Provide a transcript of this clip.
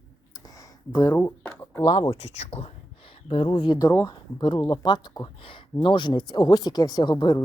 Беру лавочечку, беру відро, беру лопатку, ножниці. Ого, скільки я всього беру.